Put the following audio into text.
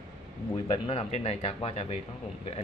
Bụi bẩn nó nằm trên này chạc qua chạc về nó cũng.